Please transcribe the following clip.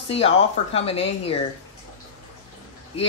See an offer coming in here.